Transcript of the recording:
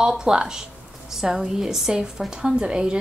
All plush. So he is safe for tons of ages.